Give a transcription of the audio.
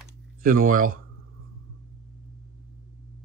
in oil.